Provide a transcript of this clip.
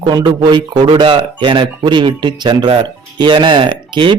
கொண்டு போய் கொடுடா என கூறிவிட்டு சென்றார் என கே.